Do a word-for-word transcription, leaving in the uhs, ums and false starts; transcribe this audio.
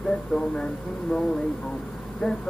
This old man came rolling home. This